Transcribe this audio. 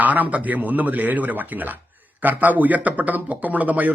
6-ാമത്തെ അധ്യായം 1 മുതൽ 7 വരെ വാക്യങ്ങളാണ്. കർത്താവ് ഉയർത്തപ്പെട്ടതും പൊക്കമുള്ളതുമായ ഒരു